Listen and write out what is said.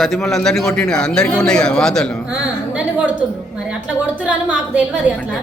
సతీమణులు అందరినీ కొట్టిండు కదా, అందరికీ ఉన్నాయి కదా వాతలు. అందరినీ కొడుతుండ్రు. మరి అట్లా కొడుతురు అని మాకు తెలియదు అట్లా.